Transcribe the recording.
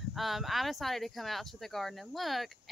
I decided to come out to the garden and look.